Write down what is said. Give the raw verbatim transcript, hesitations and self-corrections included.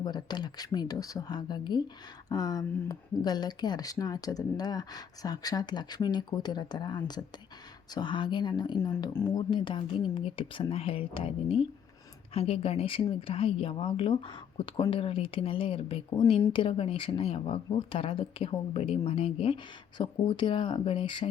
ಬರುತ್ತೆ ಲಕ್ಷ್ಮೀದು. ಸೊ ಹಾಗಾಗಿ ಗಲ್ಲಕ್ಕೆ ಅರಿಶಿನ ಹಚ್ಚೋದ್ರಿಂದ ಸಾಕ್ಷಾತ್ ಲಕ್ಷ್ಮೀನೇ ಕೂತಿರೋ ಥರ ಅನಿಸುತ್ತೆ. ಸೊ ಹಾಗೆ ನಾನು ಇನ್ನೊಂದು ಮೂರನೇದಾಗಿ ನಿಮಗೆ ಟಿಪ್ಸನ್ನು ಹೇಳ್ತಾ ಇದ್ದೀನಿ. ಹಾಗೆ ಗಣೇಶನ ವಿಗ್ರಹ ಯಾವಾಗಲೂ ಕುತ್ಕೊಂಡಿರೋ ರೀತಿಯಲ್ಲೇ ಇರಬೇಕು. ನಿಂತಿರೋ ಗಣೇಶನ ಯಾವಾಗಲೂ ತರೋದಕ್ಕೆ ಹೋಗಬೇಡಿ ಮನೆಗೆ. ಸೊ ಕೂತಿರೋ ಗಣೇಶ.